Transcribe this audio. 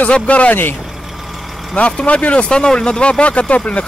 Без обгораний. На автомобиле установлено два бака топливных.